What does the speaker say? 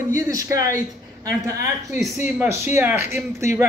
Yiddishkeit and to actually see Mashiach imminently.